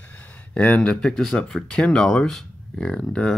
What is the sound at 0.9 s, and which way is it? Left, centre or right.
Speech, centre.